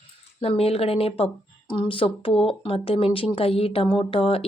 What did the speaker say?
ನಮ್ಮ ಮೇಲ್ಗಡೆನೇ ಸೊಪ್ಪು ಮತ್ತು ಮೆಣಸಿನ್ಕಾಯಿ, ಟೊಮೊಟೊ.